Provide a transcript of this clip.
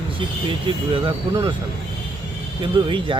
পেয়েছি 2015 সালে, কিন্তু এই।